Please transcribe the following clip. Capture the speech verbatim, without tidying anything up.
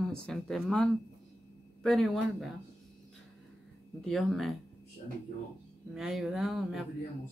Se siente mal, pero igual, vean, Dios me, me ha ayudado, me ha